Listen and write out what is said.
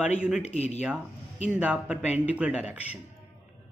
Per unit area in the perpendicular direction.